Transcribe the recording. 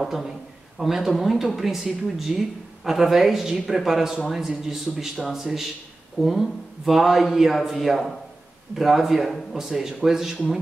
Também. Aumenta muito o princípio de, através de preparações e de substâncias com Vayavya Dravya, ou seja, coisas com